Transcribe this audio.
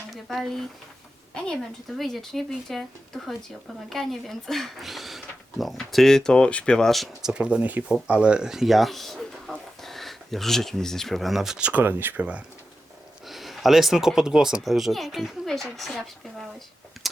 Nagrywali. Ja nie wiem, czy to wyjdzie, czy nie wyjdzie. Tu chodzi o pomaganie, więc. No, ty to śpiewasz, co prawda nie hip-hop, ale ja w życiu nic nie śpiewałem, nawet w szkole nie śpiewałem. Ale jestem tylko pod głosem, także. Nie, kiedyś mówiłeś, że jakiś rap śpiewałeś.